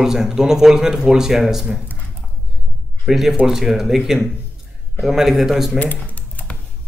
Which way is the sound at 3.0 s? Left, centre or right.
Centre.